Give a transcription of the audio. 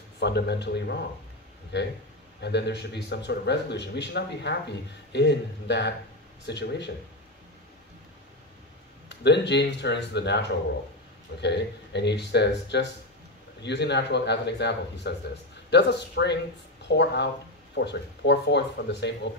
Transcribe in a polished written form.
Fundamentally wrong, okay? And then there should be some sort of resolution. We should not be happy in that situation. Then James turns to the natural world, okay? And he says, just using natural as an example, he says this. Does a spring pour forth from the same opening?